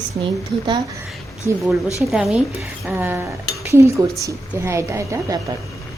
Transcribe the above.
স্নিগ্ধতা কি বলবো, সেটা আমি ফিল করছি যে হ্যাঁ, এটা এটা ব্যাপার।